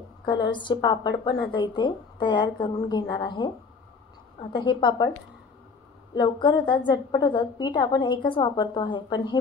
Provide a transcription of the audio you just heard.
कलर्सचे पापड पण आता इथे तयार करून घेणार आहे. आता हे पापड लवकर होतात, झटपट होतात. पीठ आपण एकच वापरतो आहे, पण हे.